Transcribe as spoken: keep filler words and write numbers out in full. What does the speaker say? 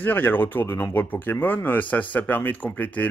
Il y a le retour de nombreux Pokémon, ça, ça permet de compléter.